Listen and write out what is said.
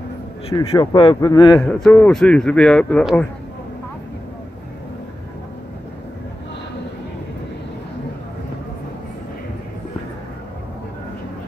Shoe shop open there. It all seems to be open, that one.